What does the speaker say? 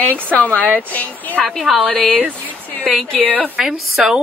Thanks so much. Thank you. Happy holidays. You too. Thank you. I'm so